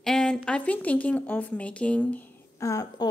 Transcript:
And I've been thinking of making or